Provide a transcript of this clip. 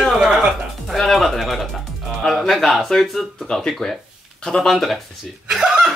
仲良かった。仲良かった、仲良かった。なんかそいつとかは結構肩パンとかやってたし。